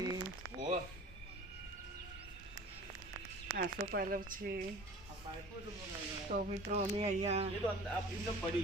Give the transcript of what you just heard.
આસોપાલવ છે. તો મિત્રો, અમે અહીંયા.